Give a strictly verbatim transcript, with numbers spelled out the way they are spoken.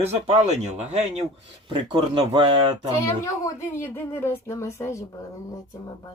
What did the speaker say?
При запаленні легенів, при корнове там. Це я в нього один єдиний раз на масажі була, він на цьому.